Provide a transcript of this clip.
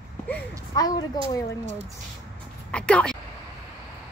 I want to go Wailing Woods. I got him.